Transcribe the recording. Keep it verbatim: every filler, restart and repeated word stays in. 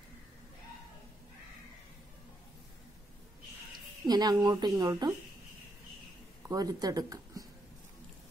ഇങ്ങനെ അങ്ങോട്ടും ഇങ്ങോട്ടും കൊരുത്തെടുക്കാം.